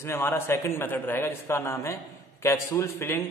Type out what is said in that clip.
इसमें हमारा second method रहेगा जिसका नाम है कैप्सूल फिलिंग।